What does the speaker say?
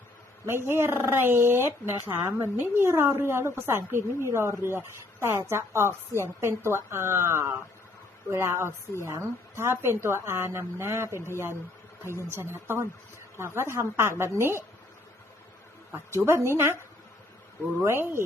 ไม่ใช่ red นะคะมันไม่มีรอเรือลูกภาษาอังกฤษไม่มีรอเรือ แต่จะออกเสียงเป็นตัว R เวลาออกเสียงถ้าเป็นตัว R นำหน้าเป็นพยัญชนะต้น เราก็ทำปากแบบนี้ ปากจูแบบนี้นะ red.